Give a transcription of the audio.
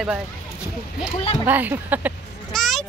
Bye bye bye.